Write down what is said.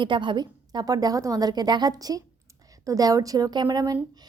এটা ভাবি। তারপর দেখো তোমাদেরকে দেখাচ্ছি। তো দেওর ছিল ক্যামেরাম্যান।